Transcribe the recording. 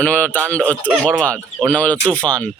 ওর নাম হলো বরবাদ, ওর নাম হলো তুফান।